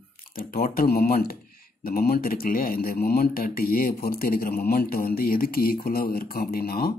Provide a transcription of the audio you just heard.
The total moment, இந்த moment இருக்கு இல்லையா, இந்த மொமெண்ட் அட் ஏ பொறுத்து எடுக்கிற மொமெண்ட் வந்து எதுக்கு ஈக்குவலாக இருக்கும் அப்படின்னா,